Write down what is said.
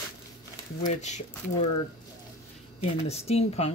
which were in the steampunk.